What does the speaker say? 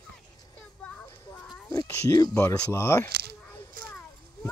A cute butterfly.